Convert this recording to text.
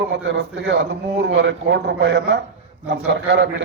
ಮತ್ತೆ ರಸ್ತೆಗೆ 13.5 ಕೋಟಿ ರೂಪಾಯಿಯನ್ನ ನಮ್ಮ ಸರ್ಕಾರ.